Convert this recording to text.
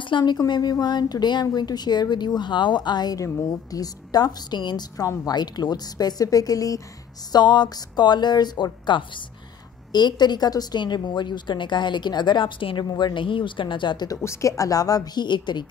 Assalamu alaikum everyone. Today I'm going to share with you how I remove these tough stains from white clothes, specifically socks, collars और cuffs. एक तरीका तो stand remover use करने का है, लेकिन अगर आप स्टेन रिमूवर नहीं यूज़ करना चाहते तो उसके अलावा भी एक तरीका।